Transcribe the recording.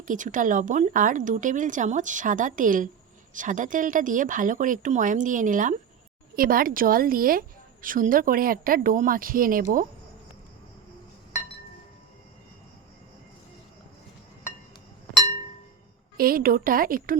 কিছুটা লবণ আর 2 টেবিল চামচ সাদা তেল। সাদা তেলটা দিয়ে ভালো করে একটু ময়াম দিয়ে নিলাম। এবার জল দিয়ে সুন্দর করে একটা ডো মাখিয়ে নেব। এই ডোটা একটু